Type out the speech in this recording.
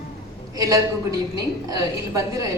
ಎಲ್ಲರಿಗೂ good evening. ಇಲ್ಲಿ ಬಂದಿರೋ.